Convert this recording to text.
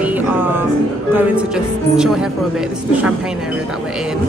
We are going to just chill here for a bit. This is the champagne area that we're in.